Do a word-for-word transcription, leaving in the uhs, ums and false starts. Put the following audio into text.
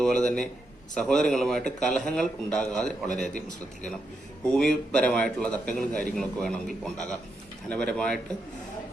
അതുപോലെ തന്നെ സഹോദരങ്ങളുമായിട്ട് കലഹങ്ങൾ ഉണ്ടാകാതെ വളരെയധികം ശ്രദ്ധിക്കണം. ഭൂമിപരമായിട്ടുള്ള തർക്കങ്ങളും കാര്യങ്ങളൊക്കെ വേണമെങ്കിൽ ഉണ്ടാകാം. ധനപരമായിട്ട്.